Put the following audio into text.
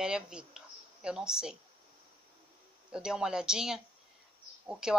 Vitor. Eu não sei. Eu dei uma olhadinha. O que eu